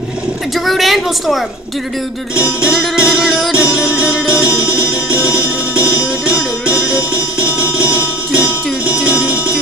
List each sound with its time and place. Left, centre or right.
0.7 s a woman's voice: centre
2.3 s music: centre